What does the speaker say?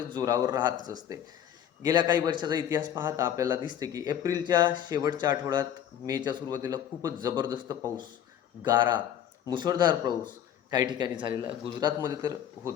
जोरावर राहतच असते. गेल्या काही वर्षाचा इतिहास पाहता आपल्याला दिसते की एप्रिलच्या शेवटच्या आठवड्यात, मेच्या सुरुवातीला खूपच जबरदस्त पाऊस, गारा, मुसळधार पाऊस काही ठिकाणी झालेला आहे. गुजरातमध्ये तर होत.